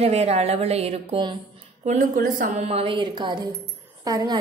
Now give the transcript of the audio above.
வேறு அளவில் இருக்கும், ஒன்றுக்கு ஒன்று சமமாகவே இருக்காது. பாருங்கள்.